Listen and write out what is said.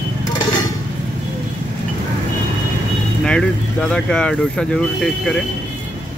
नायडू दादा का डोसा ज़रूर टेस्ट करें।